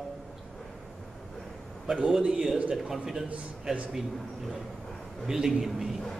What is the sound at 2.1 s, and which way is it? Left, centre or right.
A man's voice, centre.